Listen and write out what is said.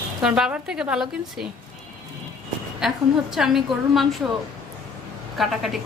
তোমার বাবার থেকে ভালো কিনছি। এখন হচ্ছে আমি গরুর মাংস কাটাকাটি।